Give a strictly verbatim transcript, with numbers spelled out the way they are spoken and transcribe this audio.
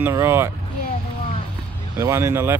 The right. Yeah, the white. The one in the left.